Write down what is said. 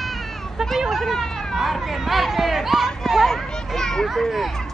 Marquen, marquen.